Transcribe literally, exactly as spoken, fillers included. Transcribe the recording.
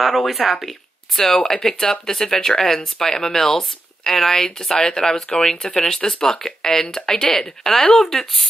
Not always happy. So I picked up This Adventure Ends by Emma Mills, and I decided that I was going to finish this book, and I did. And I loved it.